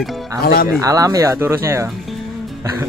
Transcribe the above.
Alami. Ya? Alami ya turusnya ya.